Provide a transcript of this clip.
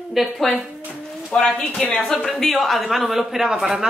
Después, por aquí, que me ha sorprendido, además no me lo esperaba para nada.